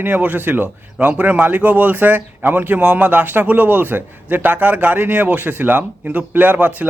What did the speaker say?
নিয়ে বসেছিল। রংপুরের মালিকও বলছে, এমনকি মোহাম্মদ আশরাফুলও বলছে যে টাকার গাড়ি নিয়ে বসেছিলাম কিন্তু প্লেয়ার পাচ্ছিলাম।